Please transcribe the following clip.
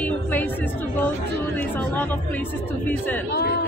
Places to go to, there's a lot of places to visit.